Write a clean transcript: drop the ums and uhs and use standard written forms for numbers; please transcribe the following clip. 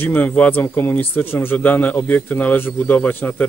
Władzom komunistycznym, że dane obiekty należy budować na terenie.